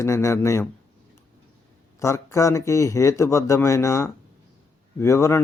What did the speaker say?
నిర్ణయం. తర్కానికి హేతుబద్ధమైన వివరణ.